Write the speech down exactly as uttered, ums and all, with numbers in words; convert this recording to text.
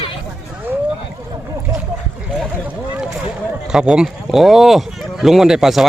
ครับผม โอ้ลุงวันได้ปลาสวาย